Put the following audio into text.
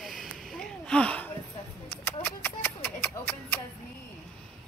What is sesame? It's open sesame. It's open sesame.